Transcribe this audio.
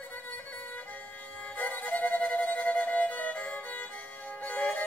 (no speech)